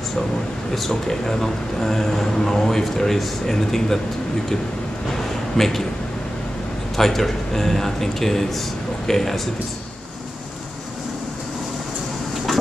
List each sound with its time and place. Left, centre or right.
0.7 s speech: centre
5.1 s a sound: centre
7.0 s speech: centre